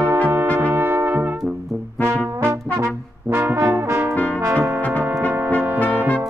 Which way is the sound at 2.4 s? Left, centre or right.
Right.